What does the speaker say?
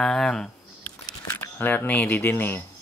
Lihat nih Didi nih.